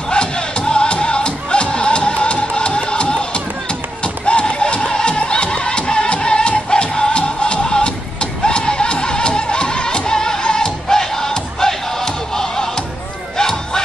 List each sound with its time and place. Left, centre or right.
0.1 s music: left
13.4 s battle cry: centre